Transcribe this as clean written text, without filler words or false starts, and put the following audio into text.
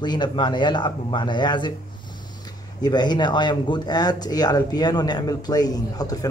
Play هنا بمعنى يلعب، بمعنى يعزف. يبقى هنا I am good at إيه على البيانو؟ نعمل playing، نحط الفعل.